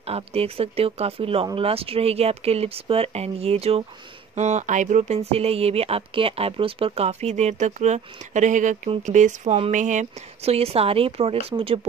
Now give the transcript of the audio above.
आप देख सकते हो काफ़ी लॉन्ग लास्ट रहेगी आपके लिप्स पर। एंड ये जो आईब्रो पेंसिल है ये भी आपके आईब्रोज पर काफ़ी देर तक रहेगा क्योंकि बेस फॉर्म में है। सो ये सारे प्रोडक्ट्स मुझे।